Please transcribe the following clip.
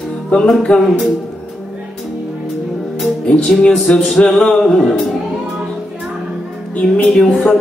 Pa marcar em tinha seu estrela e mil e um.